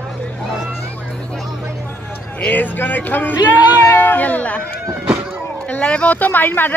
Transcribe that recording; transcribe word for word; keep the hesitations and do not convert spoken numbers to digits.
Is gonna come in. ইয়াল্লা ইয়াল্লা রে, অত মাইর মার।